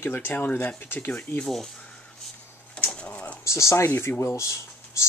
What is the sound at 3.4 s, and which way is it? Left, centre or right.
Speech, left.